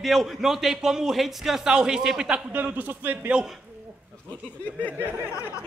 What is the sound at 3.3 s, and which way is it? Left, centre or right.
Speech, centre.